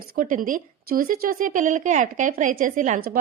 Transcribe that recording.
కొట్టింది. చూసి చూసి పిల్లలకి అరటికాయ ఫ్రై చేసి లంచ్.